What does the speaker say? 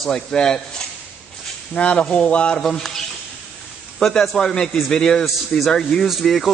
Like that. Not a whole lot of them. But that's why we make these videos. These are used vehicles.